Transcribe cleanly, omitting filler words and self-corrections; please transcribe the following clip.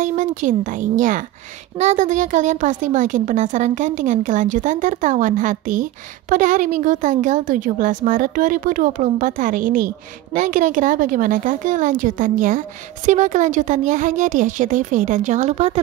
Mencintainya. Nah, tentunya kalian pasti makin penasaran kan dengan kelanjutan Tertawan Hati pada hari Minggu tanggal 17 Maret 2024 hari ini. Nah, kira-kira bagaimanakah kelanjutannya? Simak kelanjutannya hanya di SCTV dan jangan lupa.